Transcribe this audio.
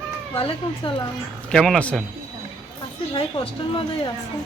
ওয়ালাইকুম সালাম। কেমন আছেন? আছি ভাই, কষ্টের মাঝেই আছে।